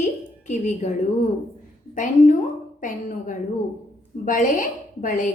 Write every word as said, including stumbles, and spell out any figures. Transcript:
ಕಿವಿಗಳು, ಪೆನ್ನು ಪೆನ್ನುಗಳು, ಬಳೆ ಬಳೆ.